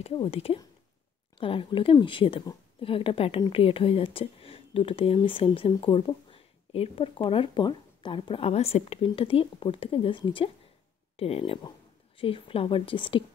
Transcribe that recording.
ওদিকে কালারগুলোকে মিশিয়ে দেবো। দেখো একটা প্যাটার্ন ক্রিয়েট হয়ে যাচ্ছে, দুটোতেই আমি সেম সেম করব। এরপর করার পর তারপর আবার সেফটি পিনটা দিয়ে উপর থেকে জাস্ট নিচে টেনে নেব। সেই ফ্লাওয়ার যে স্টিক।